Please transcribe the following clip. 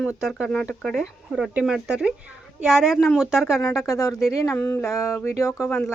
ಉತ್ತರ ಕರ್ನಾಟಕ ಕಡೆ ರೊಟ್ಟಿ ಮಾಡ್ತಾರೆ ರೀ. ಯಾರ್ಯಾರು ನಮ್ಮ ಉತ್ತರ ಕರ್ನಾಟಕದವ್ರದಿರಿ, ನಮ್ಮ ವಿಡಿಯೋಕ್ಕೆ ಒಂದು.